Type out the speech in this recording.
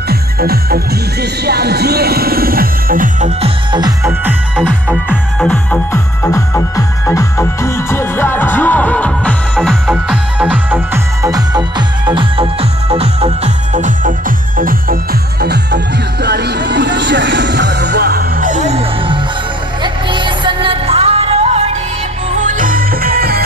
DJ Shyamji. DJ Raju. Girdhari Gujjar.